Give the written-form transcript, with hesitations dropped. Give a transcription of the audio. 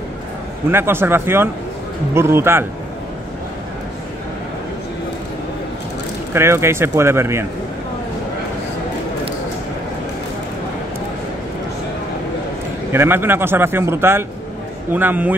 Una conservación brutal. Creo que ahí se puede ver bien. Y además de una conservación brutal, una muy